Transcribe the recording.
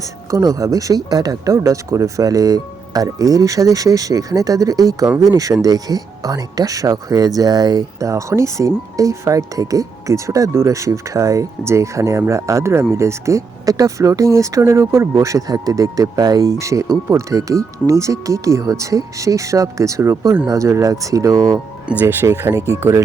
কোনোভাবে সেই অ্যাটাকটাও ডজ করে ফেলে। আর এর সাথে সে সেখানে তাদের এই কম্বিনেশন দেখে অনেকটা শক হয়ে যায়। তখনই সিন এই ফাইট থেকে কিছুটা দূরে শিফট হয়, যেখানে আমরা আদ্রা মিলেসকে একটা ফ্লোটিং স্টোনের উপর বসে থাকতে দেখতে পাই। সে উপর থেকেই নিচে কি কি হচ্ছে সেই সব কিছুর উপর নজর রাখছিল, যে সেখানে কি করে।